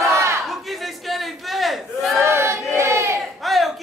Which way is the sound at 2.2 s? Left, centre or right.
Right.